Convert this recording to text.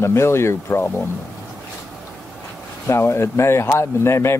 The milieu problem. Now, they may